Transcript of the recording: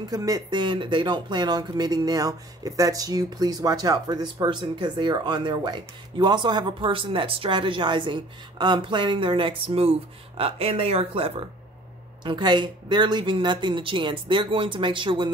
Commit then. They don't plan on committing now. If that's you, please watch out for this person because they are on their way. You also have a person that's strategizing, planning their next move, and they are clever. Okay, they're leaving nothing to chance. They're going to make sure when